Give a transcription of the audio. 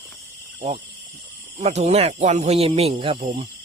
ออก มาถงหน้าก่อนพ่อใหญ่เม่งครับผม